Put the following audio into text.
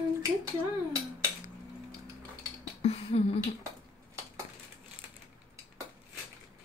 Good job.